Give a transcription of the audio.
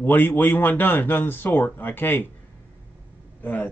What do you want done? There's nothing to sort. Like, hey,